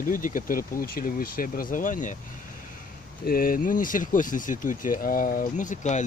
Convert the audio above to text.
Люди, которые получили высшее образование, ну не в сельхозинституте, а в музыкальном.